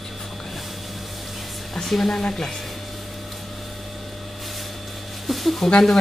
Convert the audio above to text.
Así van a la clase. Jugando.